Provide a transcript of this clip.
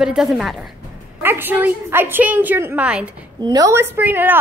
But it doesn't matter. Actually, I changed your mind. No whispering at all.